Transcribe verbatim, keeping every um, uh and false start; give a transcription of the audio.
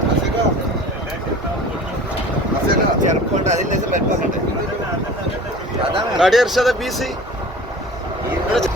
ചെറുപ്പമുണ്ട്, അതിൽ വലിപ്പമുണ്ട്. അതാണ്. കടി അർഷദ പീസ്.